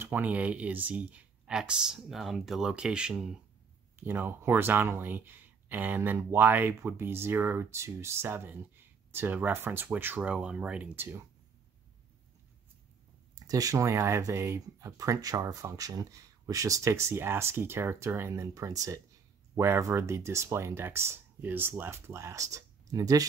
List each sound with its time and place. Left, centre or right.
0.0 s speech: right
1.5 s speech: centre
4.0 s speech: right
10.3 s speech: centre
11.0 s speech: right
13.5 s speech: right
15.0 s speech: right